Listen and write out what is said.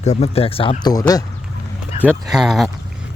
เกือบมันแตกสามตัวเด้อ 75